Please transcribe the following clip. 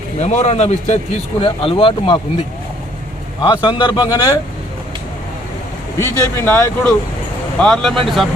Memorandum ఇస్తే తీసుకునే అలవాటు మాకుంది. ఆ సందర్భంగానే బీజేపీ నాయకుడు, పార్లమెంట్ సభ్యుడు.